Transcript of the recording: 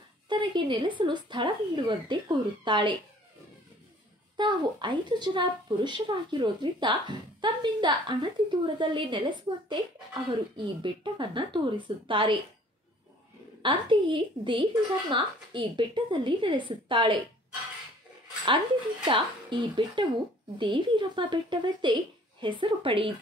ತನಗೆ ನೆಲೆಸಲು ಸ್ಥಳ ನೀಡುವಂತೆ ಕೋರುತ್ತಾಳೆ. ತಾವು 5 ಜನ ಪುರುಷರಾಗಿರೋದ್ರಿಂದ ತಮ್ಮಿಂದ ಅಣತಿ ದೂರದಲ್ಲಿ ನೆಲೆಸುವಂತೆ ಅವರು ಈ ಬೆಟ್ಟವನ್ನು ತೋರಿಸುತ್ತಾರೆ. ಅಂತೆಯೇ ದೇವಿರಮ್ಮ ಈ ಬೆಟ್ಟದಲ್ಲಿ ನೆಲೆಸುತ್ತಾಳೆ. ಅಂದಿನಿಂದ ಈ ಬೆಟ್ಟವು ದೇವಿರಮ್ಮ ಬೆಟ್ಟವೆಂದೇ ಹೆಸರು ಪಡೆಯಿತು.